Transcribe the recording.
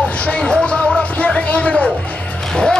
Shane Rosa oder Pierre Eveno.